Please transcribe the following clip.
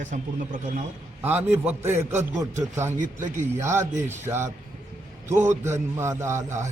संपूर्ण प्रकरणावर? आम्ही फक्त एकच गोष्ट सांगितलं की या देशात तो जन्माला आला.